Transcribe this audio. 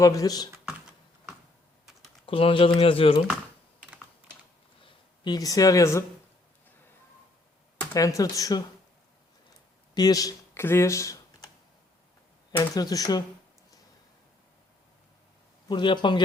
Olabilir. Kullanıcı adımı yazıyorum. Bilgisayar yazıp Enter tuşu, 1 clear, Enter tuşu. Burada yapmam